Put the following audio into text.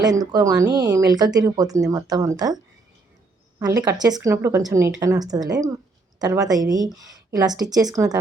ఎందుకో అని మెలికలు తిరిగిపోతుంది మొత్తం అంతా. మళ్ళీ కట్ చేసుకున్నప్పుడు కొంచెం నీట్గానే వస్తుందిలే. తర్వాత ఇది ఇలా స్టిచ్ చేసుకున్న.